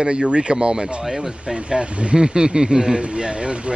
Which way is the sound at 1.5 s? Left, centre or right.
Right.